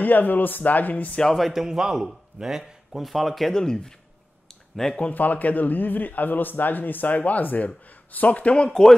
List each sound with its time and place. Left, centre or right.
0.0 s a man's voice: left
1.3 s speech: centre
3.5 s speech: centre
4.5 s a sound: centre
5.1 s a man's voice: left
8.6 s speech: centre